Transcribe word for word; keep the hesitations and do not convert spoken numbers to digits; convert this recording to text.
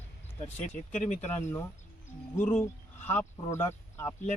तर शेतकरी मित्रांनो, गुरु हा प्रोडक्ट आपल्या.